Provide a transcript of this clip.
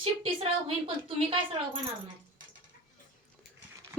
शिफ्टी सरळ होईन, पण तुम्ही काय सरळ होणार नाही.